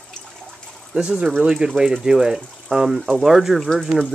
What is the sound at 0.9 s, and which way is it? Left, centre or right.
Speech, centre.